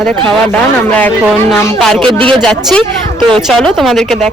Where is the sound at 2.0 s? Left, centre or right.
Centre.